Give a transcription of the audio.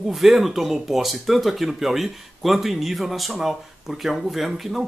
Governo tomou posse tanto aqui no Piauí quanto em nível nacional, porque é um governo que não